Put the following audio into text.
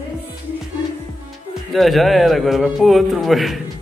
Já era, agora vai pro outro, amor.